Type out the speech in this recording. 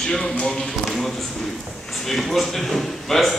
Чином можна повернути свої кошти без.